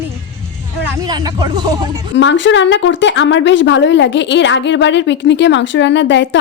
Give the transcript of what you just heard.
এবার আমি রান্না করব। মাংস রান্না করতে আমার বেশ ভালোই লাগে। এর আগের বারের পিকনিকে মাংস রান্নার দায়িত্ব।